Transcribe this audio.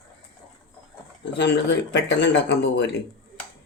അത് നമ്മളിത് പെട്ടെന്ന് ഉണ്ടാക്കാൻ പോവുമല്ലേ.